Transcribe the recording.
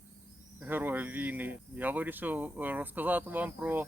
Героїв війни. Я вирішив розказати вам про